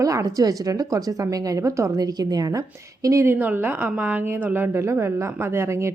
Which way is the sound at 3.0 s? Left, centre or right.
Right.